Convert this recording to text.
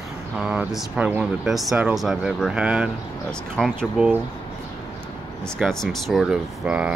This is probably one of the best saddles I've ever had. It's comfortable. It's got some sort of